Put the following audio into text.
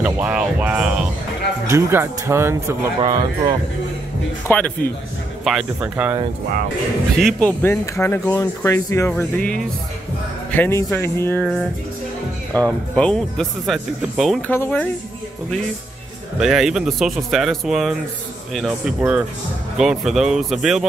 In a while, wow. Do got tons of LeBrons. Well, quite a few. 5 different kinds. Wow. People been kind of going crazy over these. Pennies right here. Bone. This is, I think, the bone colorway, I believe. But yeah, even the social status ones, you know, people are going for those. Available.